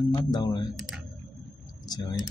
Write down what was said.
Mất đâu rồi? Trời.